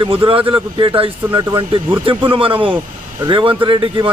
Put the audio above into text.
ముదిరాజులకు కేటాయిస్తున్నటువంటి గుర్తింపును మనము రేవంత్ రెడ్డికి.